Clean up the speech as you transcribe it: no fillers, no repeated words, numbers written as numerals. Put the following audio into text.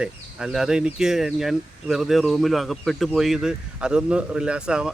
അല്ലാതെ ഞാൻ വെറുതെ റൂമിലും അകപ്പെട്ട് പോയി അതൊന്ന് റിലാക്സ്.